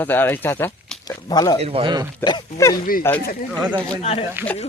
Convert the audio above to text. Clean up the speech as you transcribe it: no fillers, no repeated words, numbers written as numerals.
আর এই চাচা ভালো। বলবি।